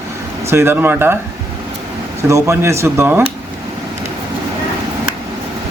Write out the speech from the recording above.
So ఇదనమాట. So ఇది open చేసి చూద్దాం.